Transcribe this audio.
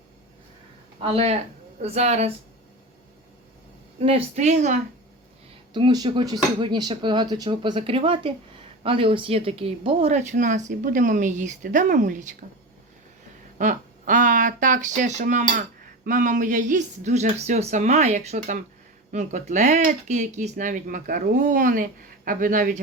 Але зараз не встигла, тому що хочу сьогодні ще багато чого позакривати. Але ось є такий бограч у нас, і будемо ми їсти, да, мамулечка? А так ще, що мама моя їсть дуже все сама, якщо там, ну, котлетки якісь, навіть макарони, аби навіть.